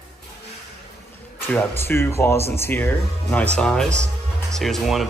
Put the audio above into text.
You have two closets here, nice size. So here's one of